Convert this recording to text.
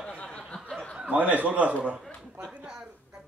மகனே சொல்றா.